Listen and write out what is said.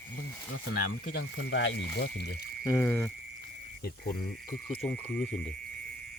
เบิ่งลักษณะมันคือจังเพิ่นว่าอีหลีบ่ซั่นเด้ เหตุผลคือทรงคือซั่นเด้